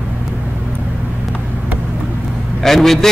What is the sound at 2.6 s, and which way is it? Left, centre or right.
Speech, centre.